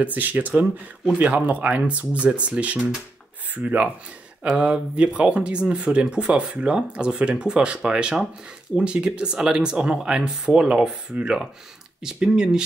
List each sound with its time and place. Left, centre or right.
0.0 s speech: right; by 12.6 s centre